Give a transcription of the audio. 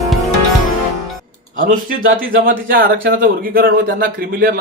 अनुसूचित जाती जमातीच्या आरक्षणाचं वर्गीकरण व त्यांना क्रिमिलेअर.